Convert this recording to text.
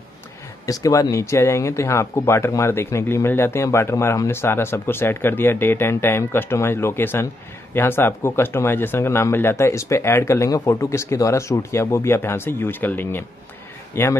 इसके बाद नीचे आ जाएंगे तो यहाँ आपको वाटरमार्क देखने के लिए मिल जाते हैं। वाटरमार्क हमने सारा सबको सेट कर दिया, date and time, customize location, यहाँ से आपको कस्टमाइजेशन का नाम मिल जाता है। इस पर ऐड कर लेंगे, फोटो किसके द्वारा शूट किया वो भी आप यहाँ से यूज कर लेंगे। यहाँ।